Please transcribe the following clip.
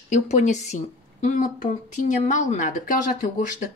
Eu ponho assim uma pontinha mal nada, porque ela já tem o gosto da